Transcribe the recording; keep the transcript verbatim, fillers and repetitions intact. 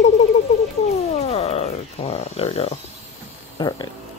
Come on, there we go. Alright.